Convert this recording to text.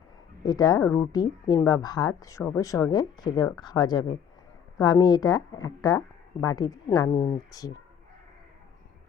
এটা রুটি কিংবা ভাত সবের সঙ্গে খাওয়া যাবে। তো আমি এটা একটা বাটিতে নামিয়ে নিচ্ছি।